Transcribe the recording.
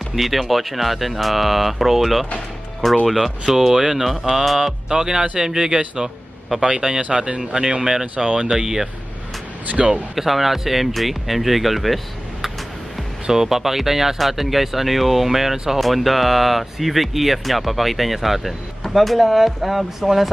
Dito yung kotse natin, Corolla. Corolla. So, ayun, no. Tawagin natin si MJ, guys, no. Papakita niya sa atin ano yung meron sa Honda EF. Let's go. Kasama natin si MJ, MJ Galvez. So, papakita niya sa atin, guys, ano yung meron sa Honda Civic EF niya. Papakita niya sa atin. Bago lahat, gusto ko lang.